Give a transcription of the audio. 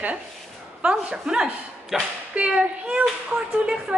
Van Jacques Monasch. Ja. Kun je heel kort toelichten?